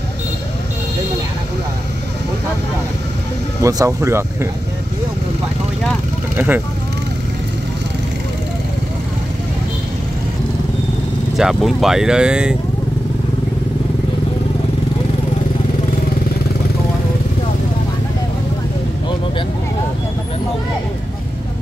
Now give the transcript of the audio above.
Lên mà lẻ là không được. 46 không được. 46 không được. Tí ông gọi tôi nhá. Trả 47 đây. Nó bén gỗ.